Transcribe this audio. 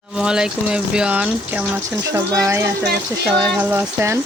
আসসালামু আলাইকুম এভরিওয়ান, কেমন আছেন সবাই? আশা করছি সবাই ভালো আছেন।